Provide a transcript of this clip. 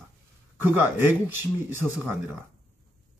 그가 애국심이 있어서가 아니라.